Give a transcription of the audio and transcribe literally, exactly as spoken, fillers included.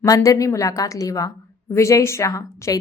મંદિરની મુલાકાત લેવા વિજય શાહ.